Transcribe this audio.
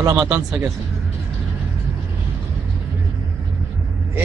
La matanza que hacen.